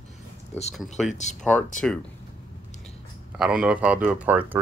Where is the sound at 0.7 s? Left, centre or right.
Centre.